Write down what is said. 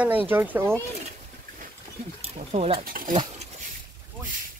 Ay George oh. So wala. Wala.